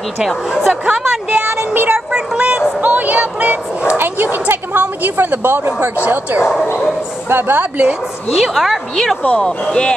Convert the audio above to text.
Tail. So come on down and meet our friend Blitz. Oh yeah, Blitz. And you can take him home with you from the Baldwin Park shelter. Bye-bye, Blitz. You are beautiful. Yeah.